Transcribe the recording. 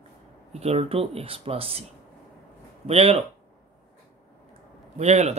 Equal to x plus c. বোঝা গেল? বোঝা গেল?